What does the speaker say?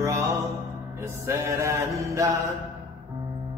All is said and done.